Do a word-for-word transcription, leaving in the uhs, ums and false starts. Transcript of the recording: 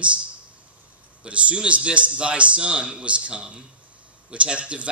But as soon as this thy son was come, which hath devoured